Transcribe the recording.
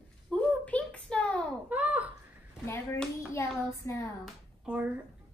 Ooh, pink snow. Oh. Never eat yellow snow. Or